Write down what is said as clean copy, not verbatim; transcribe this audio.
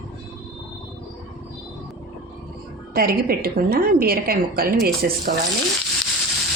తరిగి పెట్టుకున్న బీరకాయ ముక్కల్ని వేసేసుకోవాలి.